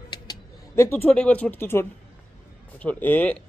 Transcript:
देख तू छोड़ एक बार, छोड़ तू, छोड़ छोड़ ए।